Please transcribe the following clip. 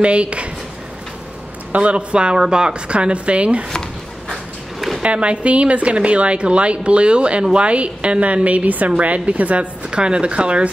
Make a little flower box kind of thing. And my theme is going to be like light blue and white, and then maybe some red because that's kind of the colors.